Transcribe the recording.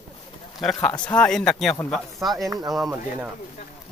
Nara ka·saen dakengakonba? Ka·saen anga mandena.